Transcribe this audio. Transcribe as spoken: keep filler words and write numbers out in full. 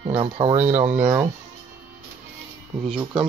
And I'm powering it on now. The visual comes.